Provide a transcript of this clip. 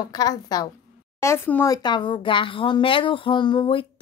Casal. 18º lugar, Romero Rômulo e